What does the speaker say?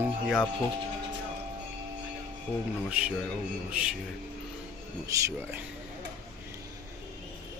ये आपको। ओम नमः शिवाय, ओम नमः शिवाय, नमः शिवाय।